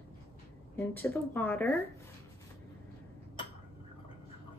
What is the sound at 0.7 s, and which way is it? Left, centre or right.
A woman's voice, centre.